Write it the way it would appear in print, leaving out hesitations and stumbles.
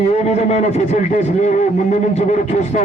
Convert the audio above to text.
ఏ విధమైన ఫెసిలిటీస్ లేవు. ముందు నుంచి కూడా చూస్తా.